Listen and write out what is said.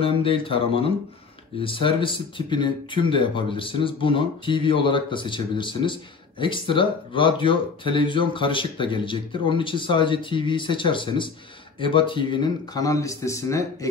Önemli değil taramanın. Servisi tipini tüm de yapabilirsiniz. Bunu TV olarak da seçebilirsiniz. Ekstra radyo, televizyon karışık da gelecektir. Onun için sadece TV'yi seçerseniz EBA TV'nin kanal listesine